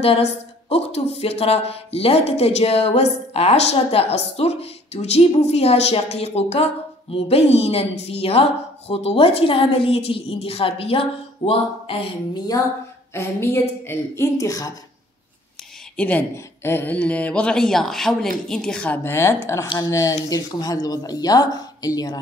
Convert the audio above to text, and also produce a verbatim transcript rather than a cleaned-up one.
درست؟ اكتب فقرة لا تتجاوز عشرة أسطر تجيب فيها شقيقك مبينا فيها خطوات العملية الانتخابية وأهمية أهمية الانتخاب. إذن الوضعية حول الانتخابات راح ندير لكم هذه الوضعية اللي.